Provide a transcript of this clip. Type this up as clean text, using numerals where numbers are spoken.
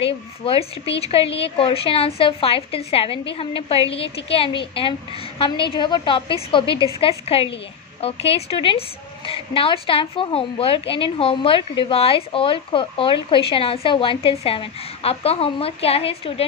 Words repeat कर लिए, question answer 5 till 7 भी हमने पढ़ लिए, ठीक है। हमने जो है वो टॉपिक्स को भी डिस्कस कर लिए। Okay students, now it's time for homework, and in homework revise all question answer 1 till 7। आपका होमवर्क क्या है स्टूडेंट?